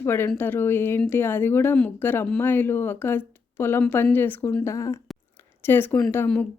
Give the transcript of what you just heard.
పడి ఉంటారు ఏంటి, అది కూడా ముగ్గురు అమ్మాయిలు ఒక పొలం పని చేసుకుంటా చేసుకుంటా.